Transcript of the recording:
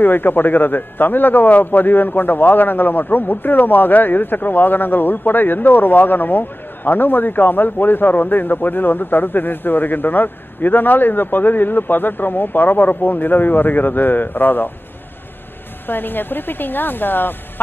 வைக்கப்படுகிறது. தமிழக பதிவெண் கொண்ட வாகனங்கள் மற்றும் முற்றிலுமாக இருசக்கர வாகனங்கள் உள்பட எந்த ஒரு வாகனமும் அனுமதிக்காமல் போலீசார் வந்து இந்த பகுதியில் வந்து தடுத்து நிறுத்தி வருகின்றனர். இதனால் இந்த பகுதியில் பதற்றமும் பரபரப்பும் நிலவி வருகிறது. ராதா, இப்ப நீங்க குறிப்பிட்டீங்க அங்க.